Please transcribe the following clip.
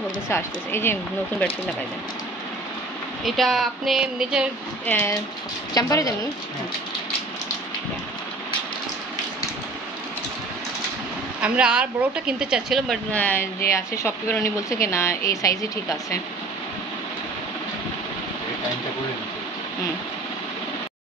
বলতেছে আসতেছে। এই যে নতুন ব্যাটারি লাগাই দেন। এটা আপনি নিজের চেম্বারে যাবেন? আমরা আর বড়োটা কিনতে চাচ্ছিলাম, বাট যে আছে শপকিপার উনি বলছে কি না, এই সাইজই ঠিক আছে। হুম।